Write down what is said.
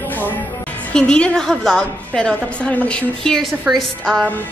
Hindi na naka-vlog, pero tapos na kami mag-shoot here sa first